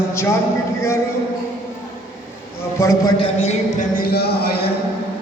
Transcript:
John Peter గారు, పొడపాటి అనిల్, ప్రమీల, ఆయన.